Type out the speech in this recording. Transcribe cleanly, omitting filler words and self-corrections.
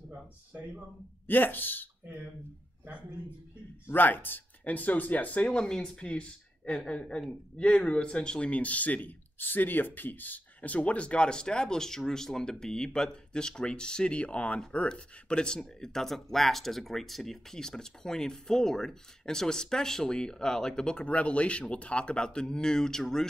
About Salem. Yes. And that means peace. Right. And so, yeah, Salem means peace, and Yeru essentially means city, city of peace. And so what does God establish Jerusalem to be but this great city on earth? But it doesn't last as a great city of peace, but it's pointing forward. And so especially like the book of Revelation will talk about the new Jerusalem.